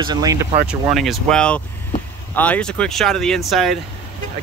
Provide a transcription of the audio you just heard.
And lane departure warning as well. Here's a quick shot of the inside.